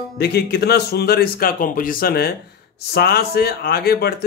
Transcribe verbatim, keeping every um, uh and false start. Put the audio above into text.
देखिए कितना सुंदर इसका कॉम्पोजिशन है। सा से आगे बढ़ते।